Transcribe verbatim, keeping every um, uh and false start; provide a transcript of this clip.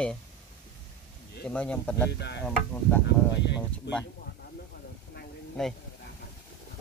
ចាំមើលខ្ញុំពិនិត្យខ្ញុំដាក់មើលមើលច្បាស់នេះ។